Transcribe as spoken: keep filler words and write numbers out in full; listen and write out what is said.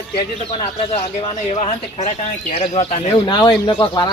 કહેજે તો પણ આપણે તો આગેવાનો એવા હા ને તે ખરા ટાણે ઘેર જ હોતા નહીં. એવું ના હોય, એમને કોઈક વારા.